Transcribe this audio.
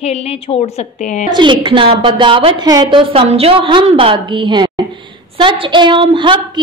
खेलने छोड़ सकते हैं। सच लिखना बगावत है तो समझो हम बागी हैं। सच एवं हक की।